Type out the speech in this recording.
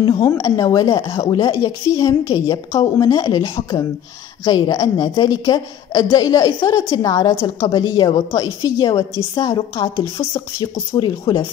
منهم أن ولاء هؤلاء يكفيهم كي يبقوا أمناء للحكم، غير أن ذلك أدى إلى إثارة النعرات القبلية والطائفية واتساع رقعة الفسق في قصور الخلفاء.